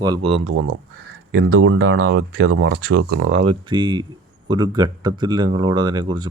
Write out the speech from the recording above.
അത്ഭുതം തോന്നും, എന്തുകൊണ്ടാണ് ആ വ്യക്തി അത് മറച്ചു വെക്കുന്നത്? ആ വ്യക്തി ഒരു ഘട്ടത്തിൽ നിങ്ങളോട് അതിനെക്കുറിച്ച്.